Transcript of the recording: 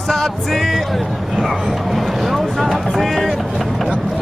Abzieh! Los, abzieh!